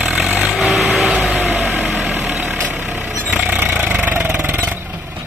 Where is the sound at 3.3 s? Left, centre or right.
Centre.